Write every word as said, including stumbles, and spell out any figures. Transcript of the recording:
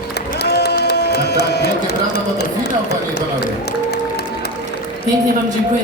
Tak, tak, wielkie brawa, bo to finał, panie i panowie. Pięknie Wam dziękuję.